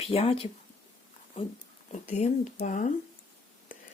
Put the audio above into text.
5, 1, 2.